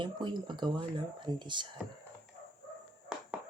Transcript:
Yan po yung paggawa ng pandesal.